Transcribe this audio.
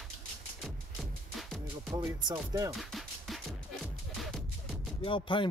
And it'll pulley itself down. The Alpine